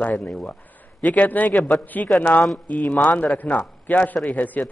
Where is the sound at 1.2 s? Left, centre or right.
Left.